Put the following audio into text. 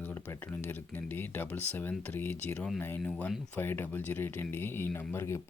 కూడా పెట్టడం జరుగుతుందండి. 7730915008 అండి. ఈ నెంబర్కి.